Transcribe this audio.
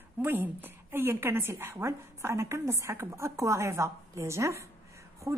المهم ايا كانت الأحوال فأنا كنصحك ب Aqua Riva Légère.